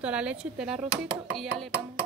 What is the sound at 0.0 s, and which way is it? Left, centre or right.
Speech, centre.